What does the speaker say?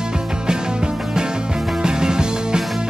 (no speech)